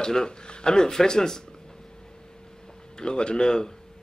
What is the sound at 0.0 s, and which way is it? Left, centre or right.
A man's voice, left.